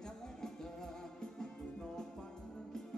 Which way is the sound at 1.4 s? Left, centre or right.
Centre.